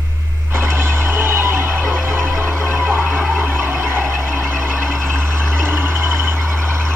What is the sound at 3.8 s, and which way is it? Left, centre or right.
Vehicle, right.